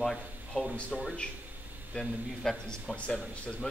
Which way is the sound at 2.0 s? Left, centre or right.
Centre.